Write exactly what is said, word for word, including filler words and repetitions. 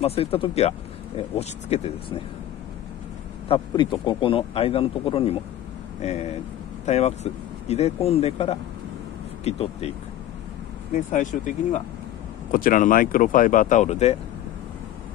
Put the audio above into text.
まあ、そういった時は、えー、押し付けてですね、たっぷりとここの間のところにも、えー、タイヤワックス入れ込んでから拭き取っていく。で、最終的にはこちらのマイクロファイバータオルで。